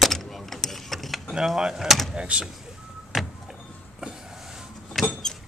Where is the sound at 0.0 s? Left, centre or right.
Centre.